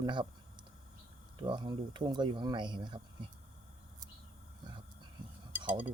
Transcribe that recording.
นะครับ ตัวของดูทุ่งก็อยู่ข้างในเห็นไหมครับนี่ นะครับ เขาดู